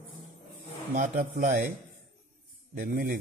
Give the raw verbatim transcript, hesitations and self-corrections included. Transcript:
Multiply the milligram.